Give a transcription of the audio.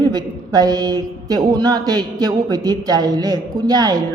ไปเจ๊อุเนาะ เจ๊อุไปติดใจเลขคุณยาย